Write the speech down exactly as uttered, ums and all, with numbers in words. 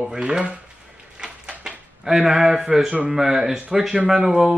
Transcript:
Over here. And I have uh, some uh, instruction manual.